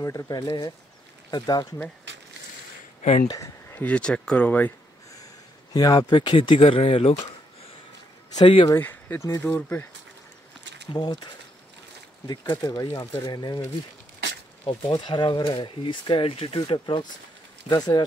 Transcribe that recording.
Kilometre पहले है लद्दाख में। एंड ये चेक करो भाई, यहाँ पे खेती कर रहे हैं लोग। सही है भाई, इतनी दूर पे बहुत दिक्कत है भाई यहाँ पे रहने में भी, और बहुत हरा भरा है। इसका एल्टीट्यूड अप्रॉक्स 10,000।